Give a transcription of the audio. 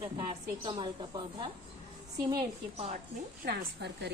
प्रकार से कमल का पौधा सीमेंट के पॉट में ट्रांसफर करें।